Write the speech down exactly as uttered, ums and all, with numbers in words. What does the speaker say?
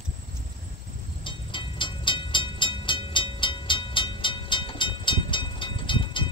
(no speech)